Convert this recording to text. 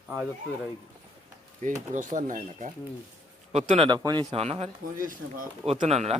అది వస్తుంది రైతు. ఇప్పుడు వస్తాను నాయనక. వస్తున్నాడా? ఫోన్ చేసినావా మరి? వస్తున్నాడా?